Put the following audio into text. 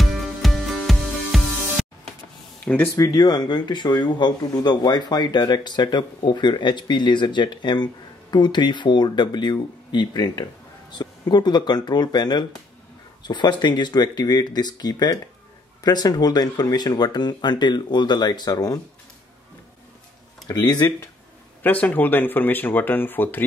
In this video, I'm going to show you how to do the Wi-Fi direct setup of your HP LaserJet M234W ePrinter. So go to the control panel. So first thing is to activate this keypad. Press and hold the information button until all the lights are on. Release it. Press and hold the information button for 3